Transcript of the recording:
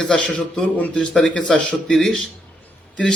470, 29 তারিখে 430, 30।